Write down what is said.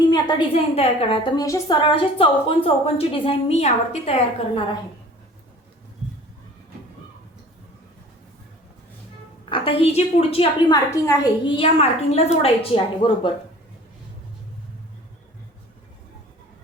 मी आता डिझाईन तयार करणार, तर मी असे सरळ असे चौकोन चौकोनची डिझाईन मी यावरती तयार करणार आहे. आता ही जी पुढची आपली मार्किंग आहे ही या मार्किंगला जोडायची आहे, बरोबर.